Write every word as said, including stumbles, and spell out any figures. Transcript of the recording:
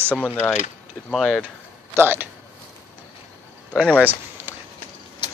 Someone that I admired died. But anyways.